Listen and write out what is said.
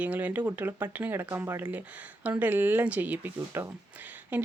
എന്റെ കുട്ടികൾ പട്ടിണി കിടക്കാൻ പാടില്ല, അതുകൊണ്ട് എല്ലാം ചെയ്യിപ്പിക്കും കേട്ടോ. അതിന്റെ.